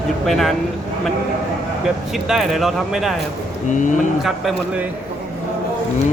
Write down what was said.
หยุดไปนานมันแบบคิดได้แต่เราทำไม่ได้ครับ มันขัดไปหมดเลย